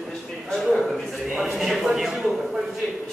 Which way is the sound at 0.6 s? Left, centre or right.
Centre.